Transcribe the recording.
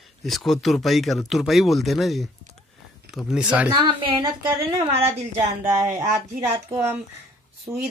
इसको तुरपाई बोलते हैं ना जी। तो अपनी साड़ी जितना हम मेहनत कर रहे हैं ना, हमारा दिल जान रहा है। आधी रात को हम सुई।